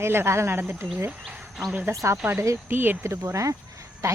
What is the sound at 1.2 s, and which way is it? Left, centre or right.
Insect, centre.